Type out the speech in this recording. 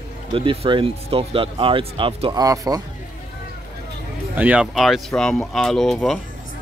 The different stuff that arts have to offer. And you have arts from all over.